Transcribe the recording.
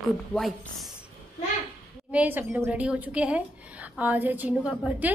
Good vibes में सभी लोग रेडी हो चुके हैं। आज है चीनू का बर्थडे।